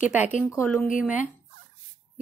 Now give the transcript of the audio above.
की पैकिंग खोलूँगी मैं।